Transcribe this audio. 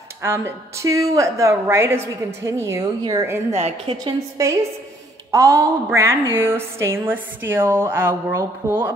To the right as we continue, you're in the kitchen space. All brand new stainless steel Whirlpool.